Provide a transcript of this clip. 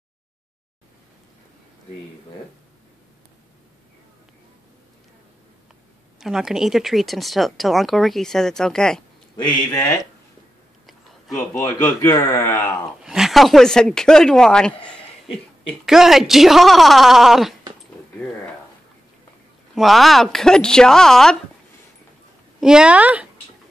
Leave it. They're not going to eat their treats until Uncle Ricky says it's okay. Leave it. Good boy, good girl. That was a good one. Good job. Good girl. Wow, good job. Yeah?